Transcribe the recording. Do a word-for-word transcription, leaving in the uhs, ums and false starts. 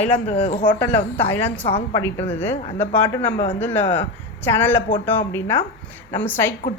Thailand ஹோட்டலில் வந்து Thailand song பாடிட்டு இருந்தது. அந்த பாட்டு நம்ம வந்து சேனலில் போட்டோம் அப்படின்னா நம்ம ஸ்ட்ரைக்.